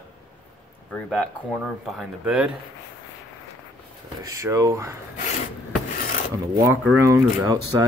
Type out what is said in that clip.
Very back corner behind the bed. I show on the walk around of the outside.